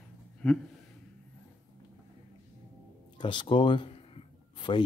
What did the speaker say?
Косковы Ф.